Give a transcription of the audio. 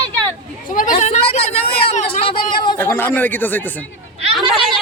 এখন আপনারা কি চাইতেছেন? আমরা।